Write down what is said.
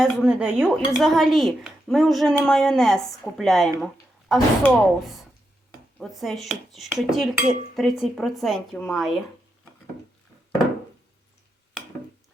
Не даю. І взагалі ми вже не майонез купляємо, а соус. Оцей, що тільки 30% має.